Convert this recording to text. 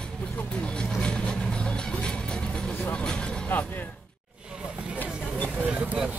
Это самое. А, мне.